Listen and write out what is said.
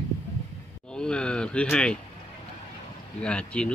Món thứ hai, gà chiên nước.